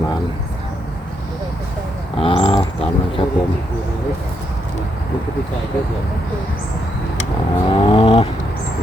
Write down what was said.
มาน อ้าว ตามนั้นครับผม อ๋อ